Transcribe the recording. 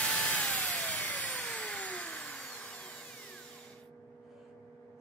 (no speech)